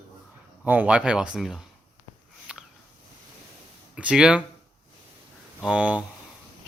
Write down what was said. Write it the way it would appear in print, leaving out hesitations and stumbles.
와이파이 왔습니다. 지금.